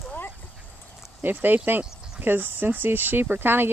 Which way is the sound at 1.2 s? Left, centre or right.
Right.